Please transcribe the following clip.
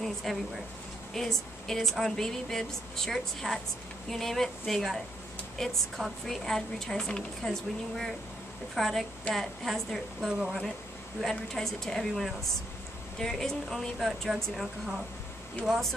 Is everywhere. It is on baby bibs, shirts, hats, you name it, they got it. It's called free advertising because when you wear the product that has their logo on it, you advertise it to everyone else. DARE isn't only about drugs and alcohol. You also